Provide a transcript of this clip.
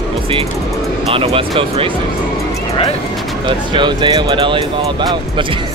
We'll see on the West Coast Racers. All right. Let's show Zaya what LA is all about.